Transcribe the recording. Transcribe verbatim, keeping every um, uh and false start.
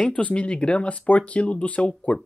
Miligramas por quilo do seu corpo.